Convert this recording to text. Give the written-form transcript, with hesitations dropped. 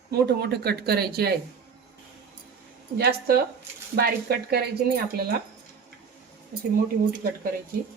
मोठं मोठं कट करायची आहे, जास्त बारीक कट करायची नाही आपल्याला, अशी मोठी मोठी कट करायची.